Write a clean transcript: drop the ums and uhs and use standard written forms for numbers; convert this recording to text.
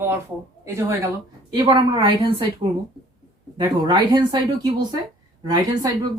পাওয়ার 4। এই যে হয়ে গেল। এবার আমরা right hand side করব। দেখো, রাইট হ্যান্ড সাইডও কি বলছে? Right hand side.